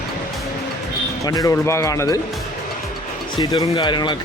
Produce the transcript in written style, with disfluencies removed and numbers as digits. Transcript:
വണ്ടിയുടെ ഉൾഭാഗമാണത്. സീറ്ററും കാര്യങ്ങളൊക്കെ.